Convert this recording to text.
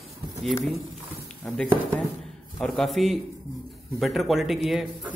ये भी आप देख सकते हैं और काफ़ी बेटर क्वालिटी की है।